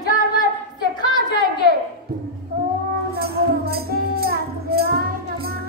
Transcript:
जानवर से खा जाएंगे। ओम नमो भगवते वासुदेवाय नमः।